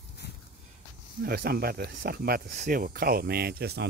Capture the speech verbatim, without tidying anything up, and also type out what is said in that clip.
You know, something about the something about the silver color, man. Just don't.